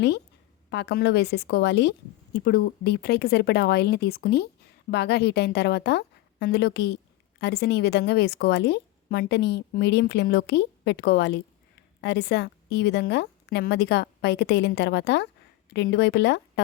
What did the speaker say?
పాకంలో వేసేసుకోవాలి. ఇప్పుడు డీప్ ఫ్రైకి సరిపడా ఆయిల్ని తీసుకుని బాగా హీట్ అయిన తర్వాత అందులోకి అరిసెని ఈ విధంగా వేసుకోవాలి. మంటని మీడియం ఫ్లేమ్లోకి పెట్టుకోవాలి. అరిసె ఈ విధంగా నెమ్మదిగా పైకి తేలిన తర్వాత రెండు వైపులా.